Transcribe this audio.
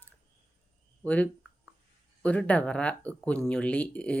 ഒരു ഡവറ കുഞ്ഞുള്ളി.